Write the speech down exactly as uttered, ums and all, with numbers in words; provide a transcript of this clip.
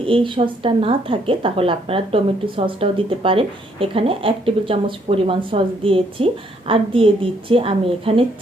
এই সসটা না থাকে তাহলে আপনারা টমেটো সসটাও দিতে পারেন। এখানে এক টেবিল চামচ পরিমাণ সস দিয়েছি। আর দিয়ে দিচ্ছি আমি এখানে।